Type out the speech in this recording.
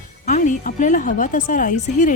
आणि आपल्याला हवा तसा राईसही.